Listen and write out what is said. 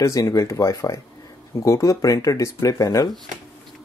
Inbuilt Wi-Fi. Go to the printer display panel.